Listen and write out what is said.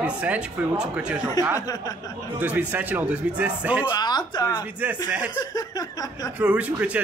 2007, que foi o último que eu tinha jogado. 2007 não, 2017. Oh, ah, tá. 2017. Foi o último que eu tinha.